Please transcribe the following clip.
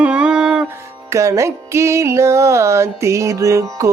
கணக்கிலா.